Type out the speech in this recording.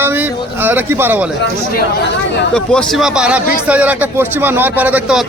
আমি এটা কি পাড়া বলে? তো পশ্চিমা পাড়া, বিগ সাইজের একটা পশ্চিমা নর পাড়া দেখতে পাচ্ছি।